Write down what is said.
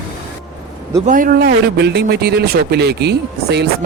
ദുബായിലുള്ള ഒരു building material ഷോപ്പിലേക്ക് sales.